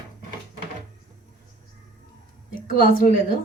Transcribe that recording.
ఎక్కువ అవసరం లేదు.